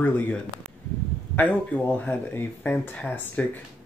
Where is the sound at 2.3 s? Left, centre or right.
Left.